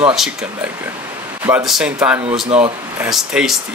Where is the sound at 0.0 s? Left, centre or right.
Centre.